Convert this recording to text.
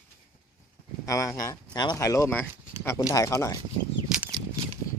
เอามางะมาถ่ายรูปมาอ่ะคุณถ่ายเขาหน่อย